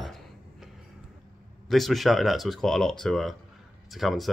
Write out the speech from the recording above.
This was shouted out to us quite a lot to come and see.